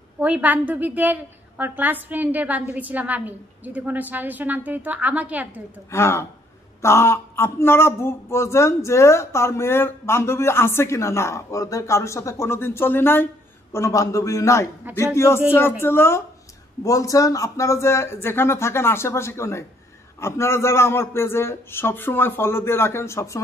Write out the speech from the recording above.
ওই বান্ধবীদের, ওর ক্লাস ফ্রেন্ডের বান্ধবী ছিলাম আমি। যদি কোনো সাজেশন আনতে হইতো আমাকে আনতে হইতো। হ্যাঁ, তা আপনারা বোঝেন যে তার মেয়ের বান্ধবী আছে কিনা। না, ওদের কারোর সাথে কোনোদিন চলি নাই, কোনো বান্ধবী নাই। দ্বিতীয় হচ্ছিল বলছেন আপনারা যে যেখানে থাকেন আশেপাশে কেউ নেই। আপনারা যারা আমার পেজে সবসময় ফলো দিয়ে রাখেন, সবসময়।